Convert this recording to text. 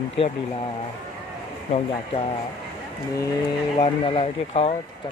เทพลีลา นอกจากจะ มีวันอะไรที่เขาจะ